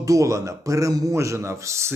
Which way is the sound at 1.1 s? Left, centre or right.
Right.